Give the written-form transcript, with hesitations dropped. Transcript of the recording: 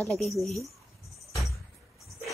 लगे हुए हैं।